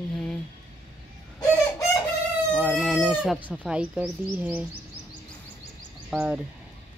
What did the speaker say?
हैं और मैंने सब सफाई कर दी है और।